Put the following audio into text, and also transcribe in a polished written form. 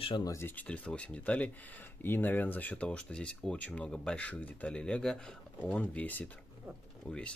Но здесь 408 деталей. И, наверное, за счет того, что здесь очень много больших деталей Лего, он весит увесит.